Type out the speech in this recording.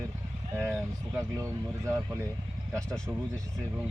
পোকাগুলো মরে যাওয়ার ফলে গাছটা সবুজ এসেছে এবং।